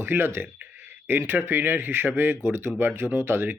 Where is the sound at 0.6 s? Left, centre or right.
Right.